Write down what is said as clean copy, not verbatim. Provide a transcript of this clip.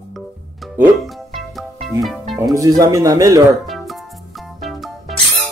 Vamos examinar melhor.